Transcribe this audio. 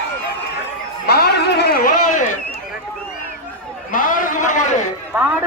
மாடு சூப்பர், ஒரு ஆளு. மாடு சூப்பர் மாடு. மாடு.